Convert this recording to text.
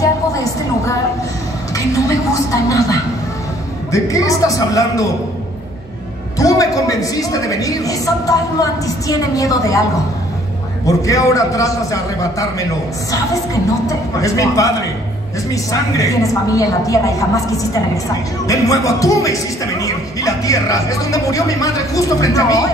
Algo de este lugar que no me gusta nada. ¿De qué estás hablando? Tú me convenciste de venir. Esa tal Mantis tiene miedo de algo. ¿Por qué ahora tratas de arrebatármelo? Sabes que no te... Es mi padre, es mi sangre. Tienes familia en la tierra y jamás quisiste regresar. De nuevo, tú me hiciste venir. Y la tierra es donde murió mi madre justo frente a mí.